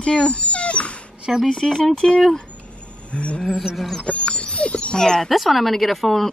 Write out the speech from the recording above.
Too. Shelby sees him too. Yeah, this one I'm going to get a phone.